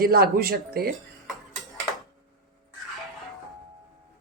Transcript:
लागू शकते.